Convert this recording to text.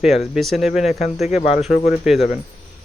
Pair বেছে নেবেন এখান থেকে 1200 করে পেয়ে যাবেন।